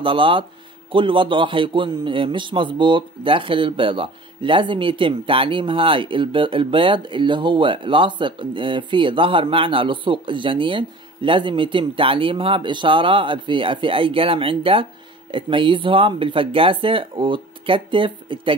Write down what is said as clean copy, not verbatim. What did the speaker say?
العضلات، كل وضعه حيكون مش مظبوط داخل البيضة. لازم يتم تعليم هاي البيض اللي هو لاصق في ظهر معنا لصوق الجنين، لازم يتم تعليمها بإشارة في أي قلم عندك، تميزهم بالفقاسة وتكتف.